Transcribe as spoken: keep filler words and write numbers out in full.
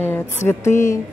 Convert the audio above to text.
Цветы.